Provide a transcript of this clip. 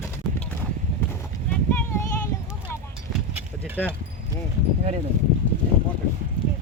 வச்சுட்டா?